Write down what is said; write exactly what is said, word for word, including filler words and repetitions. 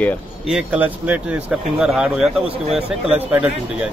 ये clutch plate इसका finger hard हो जाता है, उसकी वजह से क्लच पैडल टूट गया।